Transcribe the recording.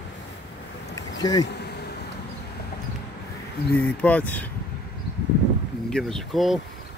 Okay. Need any parts, you can give us a call.